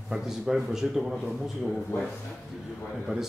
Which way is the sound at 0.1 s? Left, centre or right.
Centre.